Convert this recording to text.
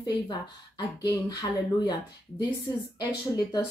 Favor again. Hallelujah. This is actually the